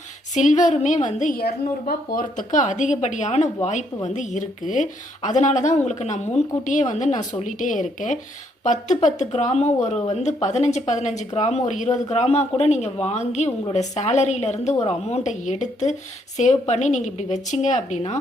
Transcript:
சில்வருமே வந்து 200 ரூபாய் போகிறதுக்கு அதிகப்படியான வாய்ப்பு வந்து இருக்குது. அதனால தான் உங்களுக்கு நான் முன்கூட்டியே வந்து நான் சொல்லிகிட்டே இருக்கேன். 10 10 கிராமம், ஒரு வந்து 15 15 கிராமம், ஒரு 20 கிராமாக கூட நீங்கள் வாங்கி உங்களோட சேலரியிலேருந்து ஒரு அமௌண்ட்டை எடுத்து சேவ் பண்ணி நீங்கள் இப்படி வச்சிங்க அப்படின்னா.